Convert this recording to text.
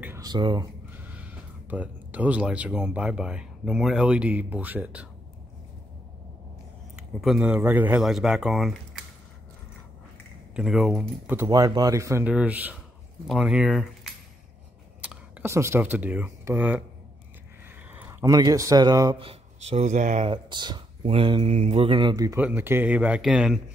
So, but those lights are going bye-bye. No more LED bullshit. We're putting the regular headlights back on. Gonna go put the Widebody fenders on here. Got some stuff to do, but I'm gonna get set up so that when we're gonna be putting the KA back in,